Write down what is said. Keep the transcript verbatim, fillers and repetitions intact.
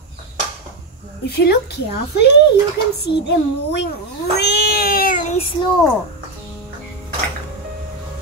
If you look carefully, you can see them moving really slow.